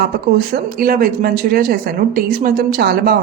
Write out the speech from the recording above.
పాప కోసం ఇలా వెజ్ మంచూరియా చేశాను. టేస్ట్ మాత్రం చాలా బాగుంది.